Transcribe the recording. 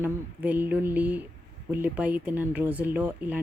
మనం వెల్లుల్లి, ఉల్లిపాయ తినని రోజుల్లో ఇలా.